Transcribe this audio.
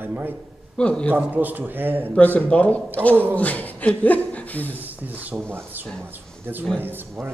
I might Well, you come close to her and broken bottle. Oh, Yeah. This is so much, so much for me. That's why it's very.